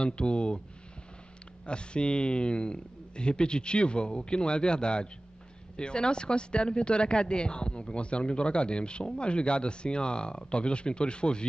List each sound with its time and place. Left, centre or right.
0.0 s speech: left
1.7 s speech: left